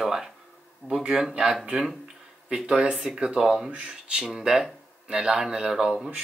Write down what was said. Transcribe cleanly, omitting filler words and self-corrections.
Var. Bugün, yani dün Victoria's Secret olmuş. Çin'de neler neler olmuş.